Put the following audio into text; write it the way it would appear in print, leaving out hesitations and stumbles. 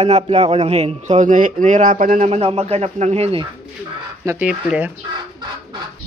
Hanap lang ako ng hen. So, nahirapan na naman ako maghanap ng hen eh. Na tippler.